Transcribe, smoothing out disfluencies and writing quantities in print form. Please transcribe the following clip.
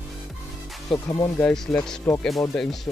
So come on guys, let's talk about the